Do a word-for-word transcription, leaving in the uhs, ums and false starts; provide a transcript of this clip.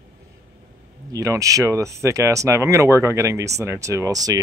You don't show the thick-ass knife. I'm gonna work on getting these thinner too. I'll see.